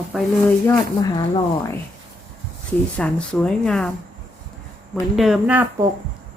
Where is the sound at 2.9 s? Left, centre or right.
Centre.